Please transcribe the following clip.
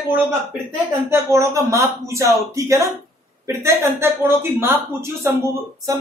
कोणों का, प्रत्येक अंतःकोणों का माप पूछा हो, ठीक है ना, प्रत्येक अंतःकोणों की माप पूछी हो समभुज